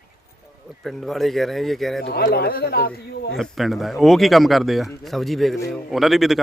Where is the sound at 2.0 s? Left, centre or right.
Left.